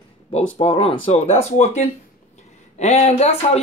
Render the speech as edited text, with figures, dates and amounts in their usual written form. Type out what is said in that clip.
Both spot on. So that's working. And that's how.